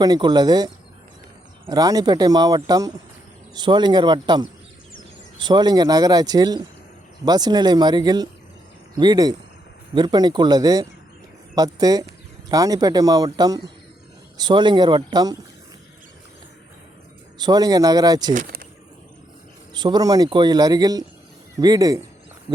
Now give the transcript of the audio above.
விற்பனைக்குள்ளது. ராணிப்பேட்டை மாவட்டம் சோளிங்கர் வட்டம் சோளிங்கர் நகராட்சியில் பஸ் நிலையம் அருகில் வீடு விற்பனைக்குள்ளது. 10. ராணிப்பேட்டை மாவட்டம் சோளிங்கர் வட்டம் சோளிங்கர் நகராட்சி சுப்பிரமணி கோயில் அருகில் வீடு.